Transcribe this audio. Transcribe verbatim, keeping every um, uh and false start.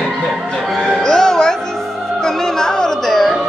Oh, why is this coming out of there?